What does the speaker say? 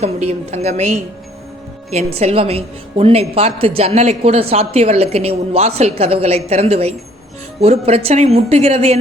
முடியும் தங்கமே. என் செல்வமே, உன்னை பார்த்து ஜன்னலை கூட சாத்தியவர்களுக்கு நீ உன் வாசல் கதவுகளை திறந்து வை. ஒரு பிரச்சனை முட்டுகிறது.